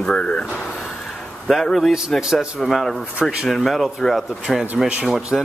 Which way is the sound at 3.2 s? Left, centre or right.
Centre.